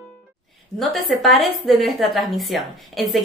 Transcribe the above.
No te separes de nuestra transmisión. Enseguida.